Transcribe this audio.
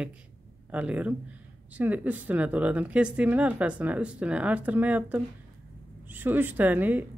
Alıyorum. Şimdi üstüne doladım. Kestiğimin arkasına üstüne artırma yaptım. Şu 3 tane.